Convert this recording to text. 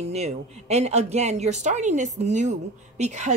New. And again, you're starting this new because